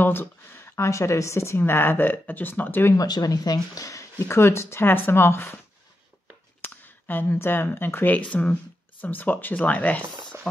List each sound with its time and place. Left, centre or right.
0.0 s a woman's voice: left
1.6 s speech: left
3.0 s speech: left
4.2 s speech: left
6.6 s speech: left
10.4 s speech: centre